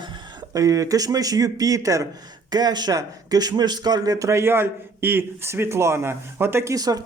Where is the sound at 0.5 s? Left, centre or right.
Right.